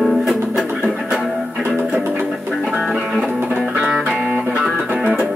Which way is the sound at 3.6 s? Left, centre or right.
Centre.